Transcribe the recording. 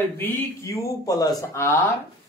B Q plus R।